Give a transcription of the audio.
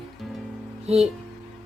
หิ